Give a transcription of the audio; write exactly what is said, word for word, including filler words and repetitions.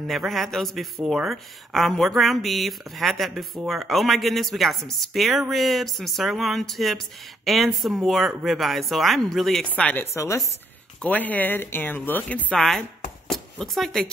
Never had those before. Um, more ground beef. I've had that before. Oh my goodness, we got some spare ribs, some sirloin tips, and some more ribeyes. So I'm really excited. So let's go ahead and look inside. Looks like they